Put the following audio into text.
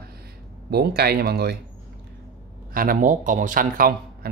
4 cây nha mọi người. A51 còn màu xanh không?